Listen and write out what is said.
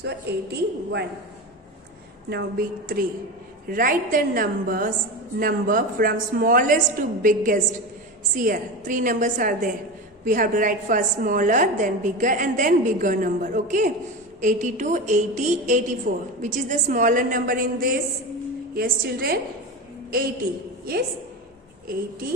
So 81. Now big 3. Write the number from smallest to biggest. See here, three numbers are there. We have to write first smaller, then bigger and then bigger number. Okay. 82, 80, 84. Which is the smaller number in this? Yes, children? 80. Yes? 80.